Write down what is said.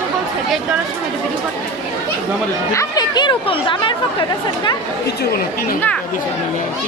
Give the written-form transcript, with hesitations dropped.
বলছে গেট ধরার সময় ভিডিও করতে। আপনি কিরকম জামাইয়ের পক্ষে গেছেন না? কিছু না। না।